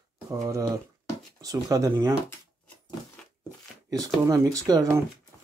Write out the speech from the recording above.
और सूखा धनिया, इसको मैं मिक्स कर रहा हूँ।